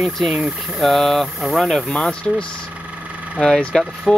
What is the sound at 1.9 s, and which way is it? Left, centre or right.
Speech, centre.